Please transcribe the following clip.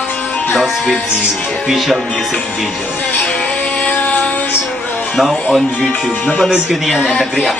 Lost With You, official music video. Now on YouTube. Napanood ko niyan and nag-react.